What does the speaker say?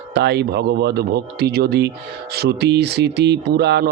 তাই ভগবত ভক্তি যদি শ্রুতি স্মৃতি পুরাণ।